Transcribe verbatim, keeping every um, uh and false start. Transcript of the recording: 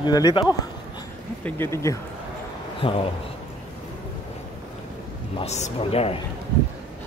Nalit ako. Thank you, thank you. Oh. Mas Burger.